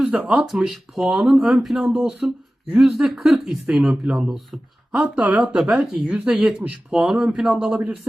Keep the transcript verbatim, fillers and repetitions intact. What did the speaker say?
yüzde altmış puanın ön planda olsun, yüzde kırk isteğin ön planda olsun. Hatta ve hatta belki yüzde yetmiş puanı ön planda alabilirsin.